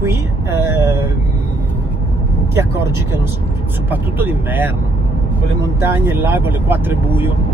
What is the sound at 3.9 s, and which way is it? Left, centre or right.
Speech, centre.